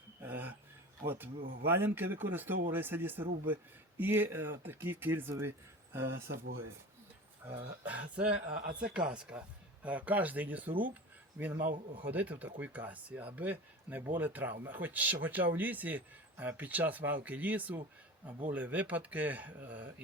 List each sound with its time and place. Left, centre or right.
0.2 s a sound: right
1.0 s speech: right
7.4 s speech: centre